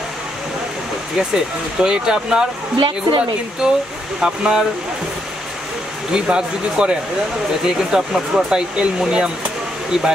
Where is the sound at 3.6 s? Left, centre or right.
Centre.